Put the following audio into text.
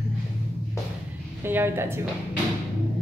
Ia uitați-vă!